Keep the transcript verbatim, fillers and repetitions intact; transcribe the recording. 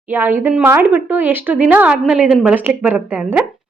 ಯಾ ಇದನ್ನು ಮಾಡಿಬಿಟ್ಟು ಎಷ್ಟು ದಿನ ಆದಮೇಲೆ ಇದನ್ನು ಬಳಸ್ಲಿಕ್ಕೆ ಬರುತ್ತೆ ಅಂದರೆ.